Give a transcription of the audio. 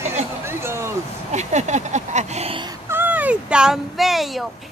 Amigos. Ay, tan bello.